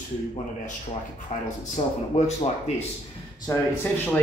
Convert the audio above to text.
To one of our Stryker cradles itself, and it works like this. So essentially